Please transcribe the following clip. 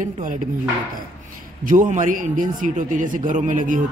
Toilet में use होता है। जो हमारी इंडियन सीट होती है, जैसे घरों में लगी होती।